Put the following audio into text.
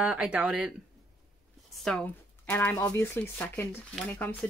I doubt it. So, and I'm obviously second when it comes to